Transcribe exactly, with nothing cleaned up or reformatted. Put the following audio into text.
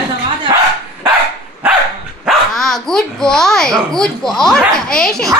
हाँ, good boy, good boy. और क्या ऐसे।